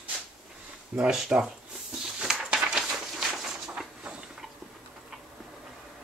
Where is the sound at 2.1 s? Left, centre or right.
Centre.